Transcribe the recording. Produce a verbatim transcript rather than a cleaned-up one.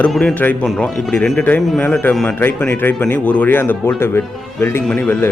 மறுபடியும் ட்ரை பண்ணுறோம். இப்படி ரெண்டு டைம் மேலே ட்ரை பண்ணி ட்ரை பண்ணி ஒரு வழியாக அந்த போல்ட்டை வெ வெல்டிங் பண்ணி வெளில.